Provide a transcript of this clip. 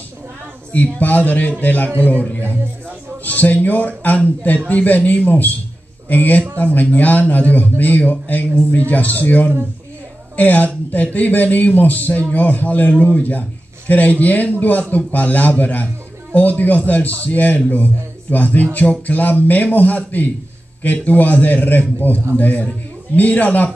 Y Padre de la gloria. Señor, ante ti venimos en esta mañana, Dios mío, en humillación. Ante ti venimos, Señor, aleluya, creyendo a tu palabra. Oh Dios del cielo, tú has dicho, clamemos a ti, que tú has de responder. Mira la